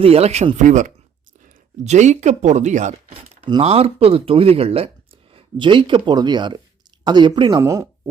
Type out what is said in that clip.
இது election fever. ஜெயிக்க போகிறது யார்? 40 தொகுதிகளில் ஜெயிக்க போகிறது யார்? அதை எப்படி நம்ம